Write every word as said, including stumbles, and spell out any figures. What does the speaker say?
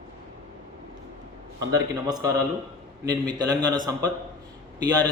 అందరికీ నమస్కారాలు. నేను మీ తెలంగాణ సంపత్, టీఆర్ఎస్.